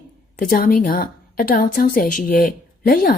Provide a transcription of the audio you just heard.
သိကြားမင်းကအတောင်60ရှိတဲ့လက်ရ